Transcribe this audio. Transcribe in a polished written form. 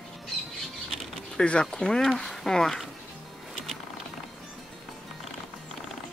Fez a cunha, vamos lá.